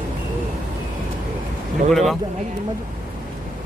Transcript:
Ini boleh, Bang. Maju, maju.